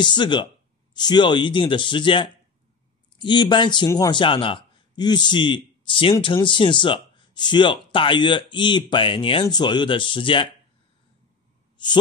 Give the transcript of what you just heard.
四个，需要一定的时间。一般情况下呢，玉器形成沁色需要大约100年左右的时间。所